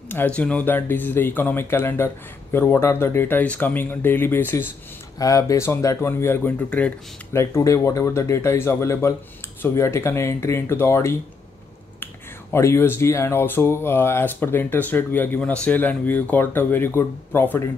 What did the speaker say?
As you know that this is the economic calendar where what are the data is coming on daily basis. Based on that one we are going to trade. Like today, whatever the data is available, so we are taking an entry into the AUDUSD, and also as per the interest rate we are given a sale and we got a very good profit in.